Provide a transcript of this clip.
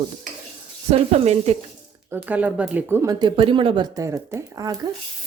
ಸ್ವಲ್ಪ ಮೆಂತೆ ಕಲರ್ ಬರಲಿಕ್ಕೂ ಮತ್ತು ಪರಿಮಳ ಬರ್ತಾ ಇರುತ್ತೆ. ಆಗ.